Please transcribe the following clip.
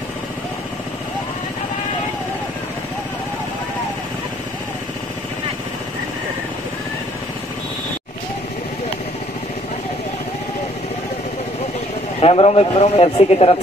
Hembrom FC की तरफ।